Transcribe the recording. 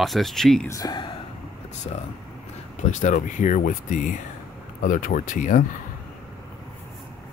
Processed cheese. Let's place that over here with the other tortilla.